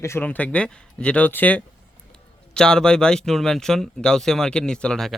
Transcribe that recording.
Showroom থাকবে, যেটা হচ্ছে 4/22 নূর ম্যানশন, গাউসিয়া মার্কেট, নিচতলা, ঢাকা।